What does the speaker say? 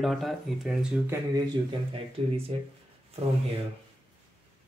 Data, friends, you can erase, you can factory reset from here.